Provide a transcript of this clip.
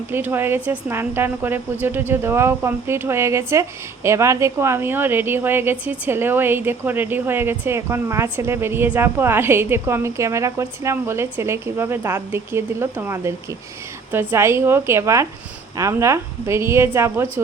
Complete হয়ে গেছে, স্নান টান করে পুজো টুজো দেওয়াও কমপ্লিট হয়ে গেছে। এবার দেখো আমিও রেডি হয়ে গেছি, ছেলেও এই দেখো রেডি হয়ে গেছে। এখন মা ছেলে বেরিয়ে যাব। আর এই দেখো আমি ক্যামেরা করছিলাম বলে ছেলে কিভাবে দাঁত দেখিয়ে দিল তোমাদেরকে। তো যাই হোক, এবার আমরা বেরিয়ে যাব।